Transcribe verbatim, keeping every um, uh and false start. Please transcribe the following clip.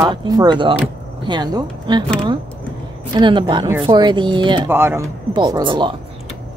For the handle. Uh-huh. And then the bottom for the, the bottom bolt. For the lock.